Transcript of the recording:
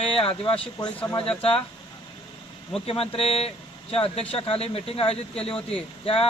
आदिवासी कोळी समाजाचा मुख्यमंत्रीच्या अध्यक्षाखाली मीटिंग आयोजित केली होती. त्या.